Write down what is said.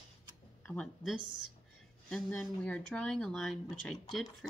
I want this, and then we are drawing a line, which I did forget.